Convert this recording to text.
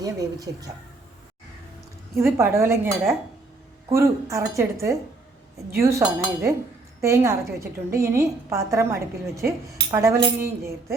വേവിച്ചിരിക്കാം. ഇത് പടവലങ്ങയുടെ കുരു അരച്ചെടുത്ത് ജ്യൂസാണ് ഇത്. തേങ്ങ അരച്ച് വെച്ചിട്ടുണ്ട്. ഇനി പാത്രം അടുപ്പിൽ വെച്ച് പടവലങ്ങയും ചേർത്ത്.